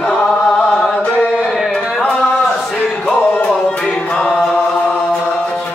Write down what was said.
Μας η κόπη μας.